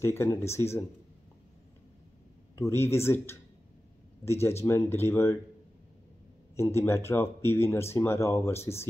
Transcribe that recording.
Taken a decision to revisit the judgment delivered in the matter of PV Narasimha Rao versus